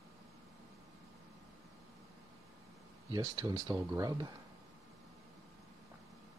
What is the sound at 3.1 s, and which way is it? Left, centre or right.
Speech, centre.